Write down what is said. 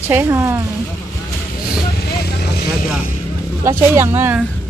Chế ha. Là chế yang à.